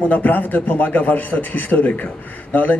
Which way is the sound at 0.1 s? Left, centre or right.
Left.